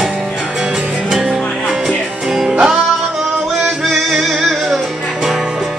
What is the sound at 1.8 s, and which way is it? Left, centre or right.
Music, centre.